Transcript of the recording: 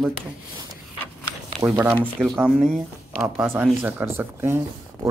बच्चों, कोई बड़ा मुश्किल काम नहीं है, आप आसानी से कर सकते हैं। और।